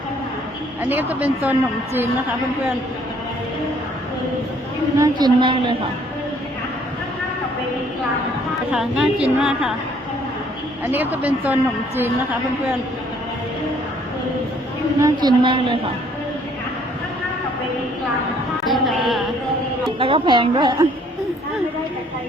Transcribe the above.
อันนี้ก็จะเป็นโซนขนมจีนนะคะ เพื่อนๆ น่ากินมากเลยค่ะ ค่ะ น่ากินมากค่ะ อันนี้ก็จะเป็นโซนขนมจีนนะคะ เพื่อนๆ น่ากินมากเลยค่ะ นี่ค่ะ แล้วก็แพงด้วย